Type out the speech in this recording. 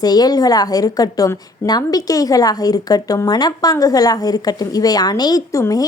செயல்களாக இருக்கட்டும், நம்பிக்கைகளாக இருக்கட்டும், மனப்பாங்குகளாக இருக்கட்டும், இவை அனைத்துமே.